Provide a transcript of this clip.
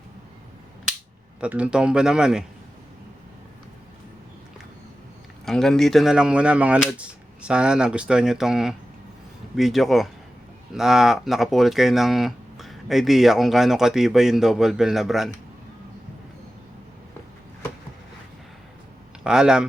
Tatlong taon ba naman eh. Hanggang dito na lang muna mga lods. Sana nagustuhan nyo tong video ko. Na nakapulot kayo ng idea kung gaano katibay yung double bell na brand. Paalam!